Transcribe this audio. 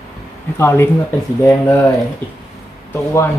แล้วก็ลิ้นก็เป็นสีแดงเลย อีกตัว